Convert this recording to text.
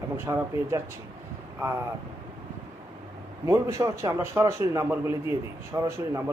এবং সাড়া পেয়ে যাচ্ছি। আর মূল বিষয় হচ্ছে আমরা সরাসরি নাম্বারগুলি দিয়ে দিই, সরাসরি নাম্বার।